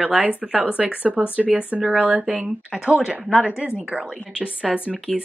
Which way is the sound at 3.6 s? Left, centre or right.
Right.